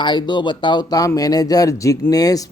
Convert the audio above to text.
કાયદો બતાવતા મેનેજર જિગ્નેશ.